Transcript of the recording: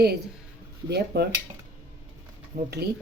જ બે પડ રોટલી.